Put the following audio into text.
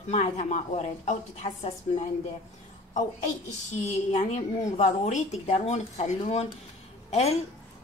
ما عندها ماء ورد أو تتحسس من عنده أو اي شيء، يعني مو ضروري، تقدرون تخلون.